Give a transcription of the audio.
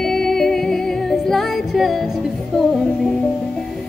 Lie just before me.